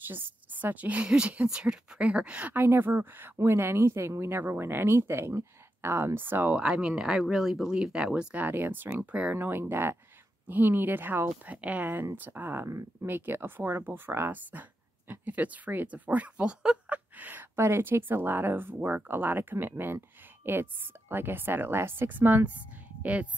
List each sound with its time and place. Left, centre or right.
0.1 s a woman's voice: right
2.5 s speech: right
6.5 s speech: centre
8.5 s speech: right
11.4 s a woman's voice: right
14.3 s speech: right
17.6 s speech: right